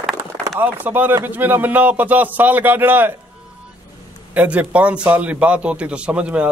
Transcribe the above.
आप सबां रे बीच में ना मिन्ना 50 साल काटना है। ए जे 5 साल री बात होती तो समझ में।